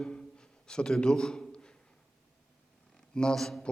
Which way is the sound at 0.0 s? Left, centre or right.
Centre.